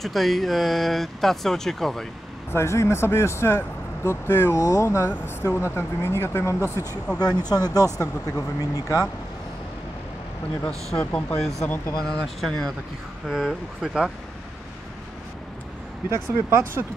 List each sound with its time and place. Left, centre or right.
0.0 s speech: centre
2.5 s speech: left
4.6 s speech: left
6.6 s speech: right
7.2 s speech: left
11.0 s speech: centre
12.0 s speech: centre
13.3 s speech: centre
16.1 s speech: right